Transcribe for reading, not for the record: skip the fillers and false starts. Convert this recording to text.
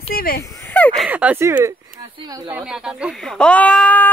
Así ve. Así ve. Así me gusta mi acá. ¡Oh!